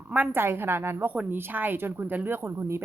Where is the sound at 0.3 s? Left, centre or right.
Right.